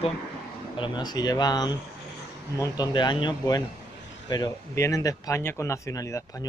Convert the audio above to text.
A lo mejor si llevan un montón de años, bueno, pero vienen de España con nacionalidad española.